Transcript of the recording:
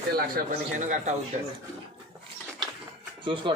లక్ష పదిహేను గట్టా అవుతుంది. చూసుకో.